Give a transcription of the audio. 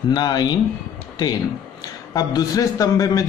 9, 10। अब दूसरे स्तंभ में।